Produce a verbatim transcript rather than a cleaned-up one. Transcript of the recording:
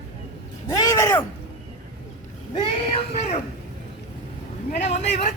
നീ വരും, നീയും വരും. ഇങ്ങനെ വന്ന ഇവർ.